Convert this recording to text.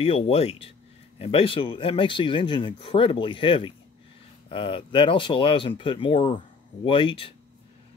Weight. And basically that makes these engines incredibly heavy. That also allows them to put more weight.